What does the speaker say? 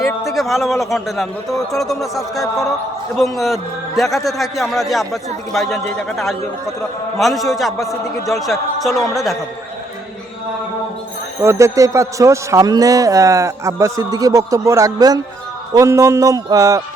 এর থেকে ভালো ভালো কন্টেন্ট আনবো। তো চলো তোমরা সাবস্ক্রাইব করো এবং দেখাতে থাকি আমরা যে আব্বাস সিদ্দিকী ভাইজান যে জায়গাটা আসবে এবং কতটা মানুষ হয়েছে আব্বাস সিদ্দিকীর জলসায়, চলো আমরা দেখাবো। তো দেখতেই পাচ্ছ সামনে আব্বাস সিদ্দিকী বক্তব্য রাখবেন, অন্য অন্য।